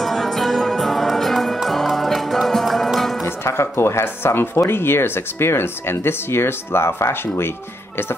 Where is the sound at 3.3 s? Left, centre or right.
Left.